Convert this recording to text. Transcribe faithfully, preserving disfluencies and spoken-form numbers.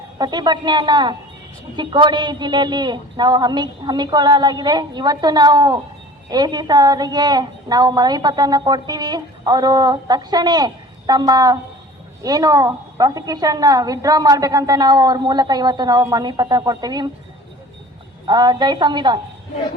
ಪ್ರತಿಭಟನೆಯನ್ನ ಚಿಕ್ಕೋಡಿ ಜಿಲ್ಲೆಯಲ್ಲಿ ನಾವು ಹಮ್ಮಿ ಹಮ್ಮಿಕೊಳ್ಳಲಾಗಿದೆ. ಇವತ್ತು ನಾವು ಎ ಸಿ ಸರ್ಗೆ ನಾವು ಮನವಿ ಪತ್ರನ ಕೊಡ್ತೀವಿ. ಅವರು ತಕ್ಷಣ ತಮ್ಮ ಏನು ಪ್ರಾಸಿಕ್ಯೂಷನ್ ವಿಡ್ರಾ ಮಾಡ್ಬೇಕಂತ ನಾವು ಅವ್ರ ಮೂಲಕ ಇವತ್ತು ನಾವು ಮನವಿ ಪತ್ರ ಕೊಡ್ತೀವಿ. ಆ, ಜೈ ಸಂವಿಧಾನ.